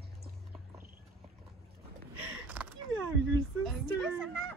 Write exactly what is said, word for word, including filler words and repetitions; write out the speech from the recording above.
You have your sister.